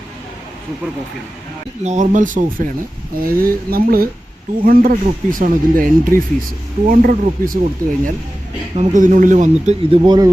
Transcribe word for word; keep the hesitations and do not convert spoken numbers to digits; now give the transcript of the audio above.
Super കോഫിയാണ്. Normal സോഫയാണ്. അതായത് നമ്മൾ two hundred റുപ്പീസാണ് ഇതിന്റെ entry fees. Two hundred rupees കൊടുത്തു കഴിഞ്ഞാൽ നമുക്കിതിനുള്ളിൽ വന്നിട്ട് ഇതുപോലുള്ള.